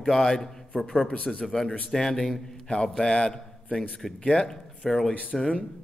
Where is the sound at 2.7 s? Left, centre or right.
Left.